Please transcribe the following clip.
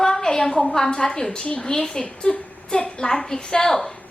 กล้องเนี่ยยังคงความชัดอยู่ที่ 20.7 ล้านพิกเซล